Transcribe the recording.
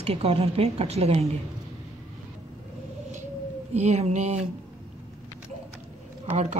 के कॉर्नर पे कट लगाएंगे। ये हमने हार्ड।